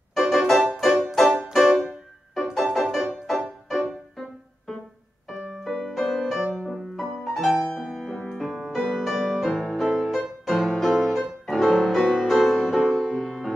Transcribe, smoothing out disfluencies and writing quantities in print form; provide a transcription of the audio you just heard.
(no speech)